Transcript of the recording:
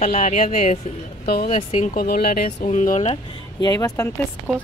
La área de todo de $5, $1. Y hay bastantes cosas.